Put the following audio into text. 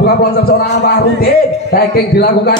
Buka peluang seorang Fahrudin, taking dilakukan.